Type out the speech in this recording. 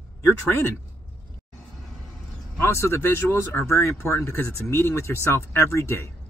You're training. Also, the visuals are very important because it's a meeting with yourself every day.